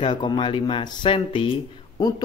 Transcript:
3,5 cm. Untuk